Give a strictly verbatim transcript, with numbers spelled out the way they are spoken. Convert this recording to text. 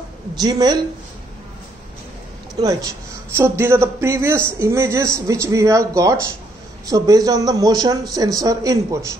Gmail, right? So these are the previous images which we have got. So based on the motion sensor inputs.